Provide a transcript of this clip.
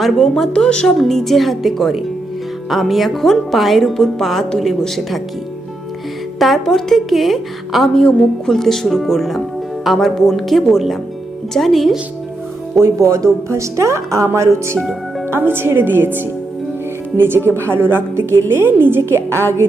বৌমা তো সব নিজে হাতে করে, আমি এখন পায়ের উপর পা তুলে বসে থাকি। তারপর থেকে আমিও মুখ খুলতে শুরু করলাম। আমার বোনকে বললাম, জানিস ওই বদ অভ্যাসটা আমারও ছিল, আমি ছেড়ে দিয়েছি। নিজেকে ভালো রাখতে গেলে নিজেকে আগে।